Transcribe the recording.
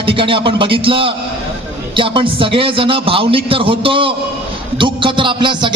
ठिकाणी आपण बघितलं की आपण सगळेजण भावनिक तर होतो, दुःख तर आपल्या सगळ्या.